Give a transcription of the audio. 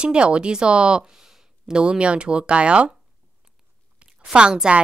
침대 어디서 놓으면 좋을까요? 放在